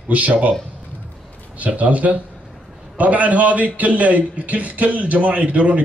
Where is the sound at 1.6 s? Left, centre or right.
Right.